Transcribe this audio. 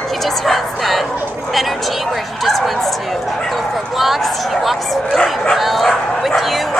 He just has that energy where he just wants to go for walks. He walks really well with you.